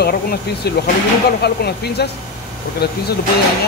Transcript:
Agarro con las pinzas y lo jalo. Yo nunca lo jalo con las pinzas porque las pinzas lo pueden dañar.